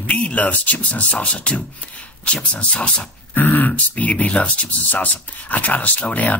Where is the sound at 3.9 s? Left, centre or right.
Left.